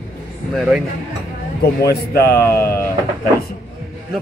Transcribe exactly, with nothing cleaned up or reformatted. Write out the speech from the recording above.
Una heroína. Como esta Khaleesi. No.